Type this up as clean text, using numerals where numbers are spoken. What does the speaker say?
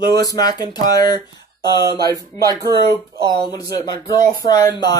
Lewis McIntyre, my group, what is it, my girlfriend, my